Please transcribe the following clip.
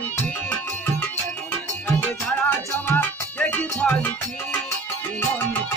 की। नौनी थैली झाड़ा चमा देखी ख्वाली की। नौनी।